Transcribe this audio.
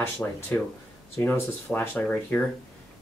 Flashlight too. So you notice this flashlight right here?